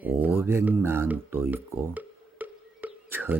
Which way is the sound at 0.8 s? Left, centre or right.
Right.